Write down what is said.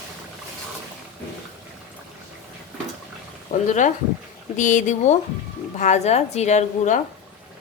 বন্ধুরা, দিয়ে দিব ভাজা জিরার গুঁড়া।